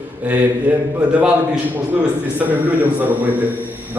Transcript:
Давали більше можливості самим людям заробити.